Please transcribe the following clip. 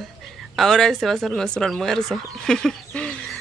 Ahora este va a ser nuestro almuerzo.